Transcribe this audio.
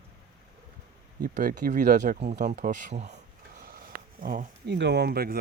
I pyk, i widać, jak mu tam poszło. O, i gołąbek.